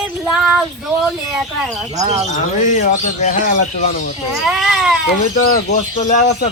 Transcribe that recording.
লাল দোল এক হয়ে যাচ্ছে। আমি অত দেখা গেল তোমার মতো। হ্যাঁ। তুমি তো গোস্ত লেওয়া আছে।